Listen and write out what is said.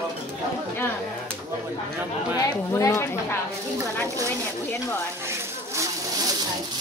ຜູ້ໃດເປັນຜູ້ເຖົ້າກິນເຜື່ອຫຼານເຂີຍແດ່ ບໍ່ເຫັນບໍ່ອັນ